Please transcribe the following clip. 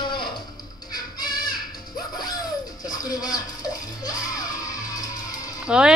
자, 스크류바.